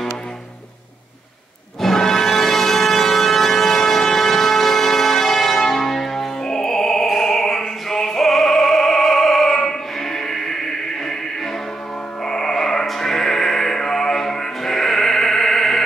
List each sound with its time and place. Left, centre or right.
1.8 s music: centre
7.2 s opera: centre
7.9 s music: centre
12.3 s music: centre